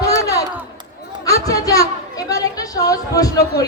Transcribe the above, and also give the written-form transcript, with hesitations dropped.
নাকি? আচ্ছা যা, এবার একটা সহজ প্রশ্ন করি।